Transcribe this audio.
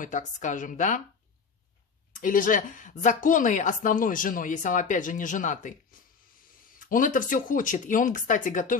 Так скажем, да? Или же законной основной женой, если он, опять же, не женатый. Он это все хочет. И он, кстати, готовит.